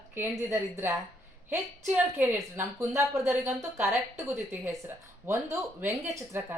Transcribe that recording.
ಕೇಂದಿದರಿದ್ರ ಹೆಚ್ಚಿನ ಕೇಳಿರ್ತಾರೆ. ನಮ್ಮ ಕುಂದಾಪುರದವರಿಗಂತೂ ಕರೆಕ್ಟ್ ಗೊತ್ತಿತ್ತು ಈ ಹೆಸರು. ಒಂದು ವ್ಯಂಗ್ಯ ಚಿತ್ರಕಾರ.